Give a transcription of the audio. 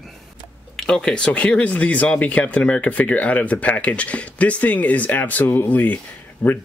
Okay, so here is the Zombie Captain America figure out of the package. This thing is absolutely ridiculous.